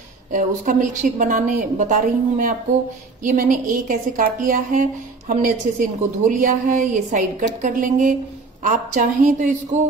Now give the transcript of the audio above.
उसका milk shake बनाने बता रही हूँ मैं आपको। ये मैंने एक ऐसे काट लिया है, हमने अच्छे से इनको धो लिया है, ये साइड कट कर लेंगे। आप चाहें तो इसको